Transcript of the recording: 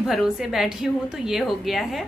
भरोसे बैठी हूँ तो ये हो गया है।